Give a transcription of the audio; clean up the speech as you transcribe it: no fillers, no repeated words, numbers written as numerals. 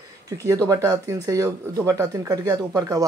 क्योंकि ये 2/3 से ये 2/3 कट गया तो ऊपर का।